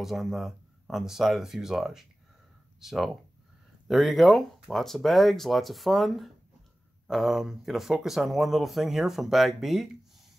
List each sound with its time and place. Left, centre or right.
0.0 s speech: centre